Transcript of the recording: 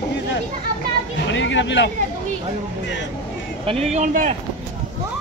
पनीर की सब्जी लाओ। पनीर की कौन पे?